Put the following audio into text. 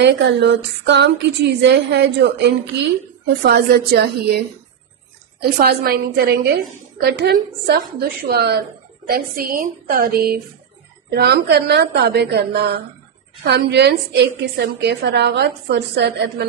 का लुत्फ काम की चीज़ें हैं जो इनकी हिफाजत चाहिए। अल्फाज मायने करेंगे। कठिन, सख्त, दुश्वार, तहसीन, तारीफ, राम करना, ताबे करना, हमजिन्स, एक किस्म के, फरागत, फुर्सत।